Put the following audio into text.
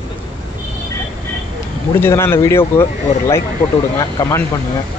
முடிஞ்சதுன்னா இந்த வீடியோவுக்கு ஒரு லைக் போட்டு விடுங்க, கமெண்ட் பண்ணுங்கள்.